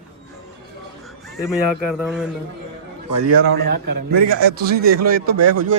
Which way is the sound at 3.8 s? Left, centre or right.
Right.